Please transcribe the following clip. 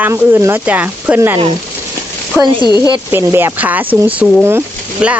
ามอื่นเนาะจ้ะเพิ่นนั่น เพิ่นสีเฮ็ดเป็นแบบขาสูงสูงๆและ